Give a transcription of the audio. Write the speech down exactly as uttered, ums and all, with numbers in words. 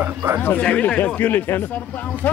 पिउले थिएन, पिउले थिएन।